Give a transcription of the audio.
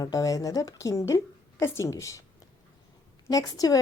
കേട്ടോ വരുന്നത്. Kindle, extinguish. Next.